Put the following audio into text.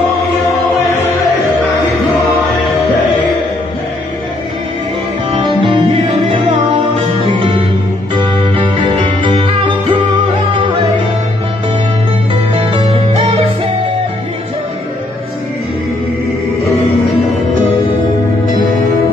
You belong to me. I'm a cool. Every step you take.